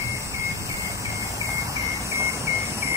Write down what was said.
(no speech)